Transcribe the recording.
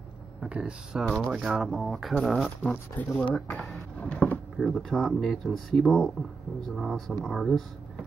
Okay, so I got them all cut up. Let's take a look. Here at the top, Nathan Sebolt, who's an awesome artist.